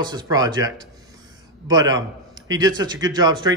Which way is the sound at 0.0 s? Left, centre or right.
Centre.